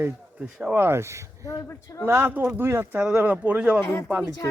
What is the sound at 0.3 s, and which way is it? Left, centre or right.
Speech, centre.